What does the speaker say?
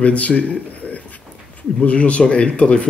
Wenn Sie, ich muss schon sagen, ältere